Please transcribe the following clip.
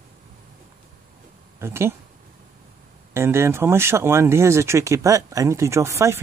Okay. And then for my short one, here's a tricky part. I need to draw 5